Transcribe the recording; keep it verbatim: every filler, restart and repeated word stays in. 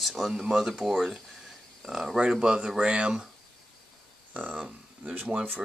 On the motherboard, uh, right above the RAM. Um, there's one for